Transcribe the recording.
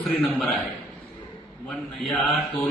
Free number आहे 1 या toll.